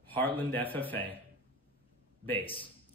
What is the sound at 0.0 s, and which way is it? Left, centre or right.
A man's voice, centre.